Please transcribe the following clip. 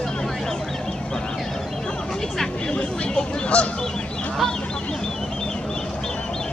Exactly. It wasn't like over.